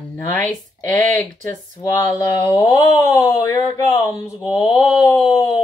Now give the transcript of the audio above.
Nice egg to swallow. Oh, here it comes. Oh.